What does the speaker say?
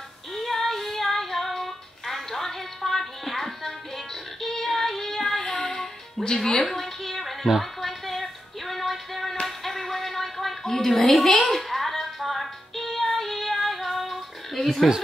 E-I-E-I-O. And on his farm he has some pigs. E-I-E-I-O. Did you view? No. You do anything? Baby's hungry.